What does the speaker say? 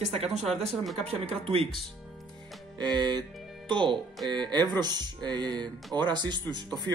Και στα 144 με κάποια μικρά tweaks. Το εύρος όρασής τους, το φι.